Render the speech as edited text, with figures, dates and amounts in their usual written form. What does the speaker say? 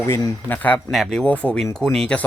Win นะครับแหนบ Revo 4 Win คู่นี้จะ